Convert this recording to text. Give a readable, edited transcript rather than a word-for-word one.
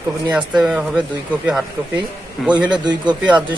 copy নিয়ে আসতে হবে, 2 copy hard copy, বই হলে 2 কপি, আর যদি